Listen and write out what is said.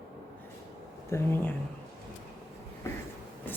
Daming ano.